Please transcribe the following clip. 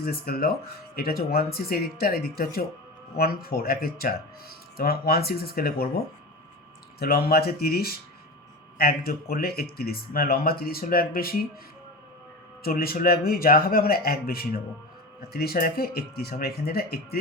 Scale দাও, এটা হচ্ছে 1/6 এই দিকটা, আর এই দিকটা হচ্ছে 1/4, 1/4। তোমার 1/6 স্কেলে করবো। তো লম্বা আছে 30, এক যোগ করলে 31, মানে লম্বা 30 হলো এক বেশি, 40 হলো এক বেশি, যা হবে আমরা এক বেশি নেবো। আর 30 আর একে 31, আমরা এখান থেকে 31।